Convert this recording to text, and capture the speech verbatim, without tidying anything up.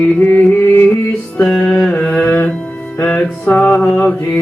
Exaudi.